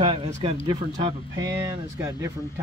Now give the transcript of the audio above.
It's got a different type of pan. It's got different